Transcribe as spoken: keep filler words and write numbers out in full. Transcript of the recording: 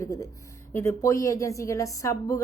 இருக்குது. இது பொய் ஏஜென்சிகளை சப்பு.